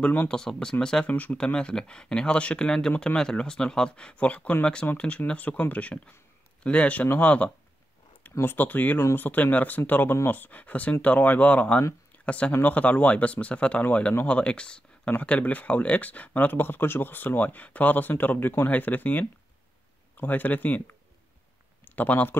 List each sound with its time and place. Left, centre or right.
0.3 s speech: centre
1.1 s speech: left
1.4 s speech: centre
2.9 s speech: left
3.2 s speech: centre; by 22.4 s left